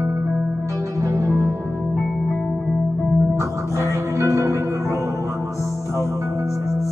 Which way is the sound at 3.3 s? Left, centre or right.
Right.